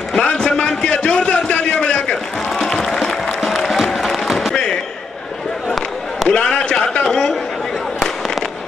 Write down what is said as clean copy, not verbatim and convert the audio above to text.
मान सम्मान किया, जोरदार तालियां बजाकर। मैं बुलाना चाहता हूं।